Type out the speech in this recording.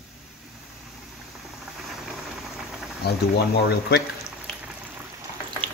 I'll do one more real quick.